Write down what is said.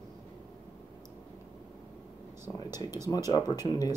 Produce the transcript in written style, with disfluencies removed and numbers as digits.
So I take as much opportunity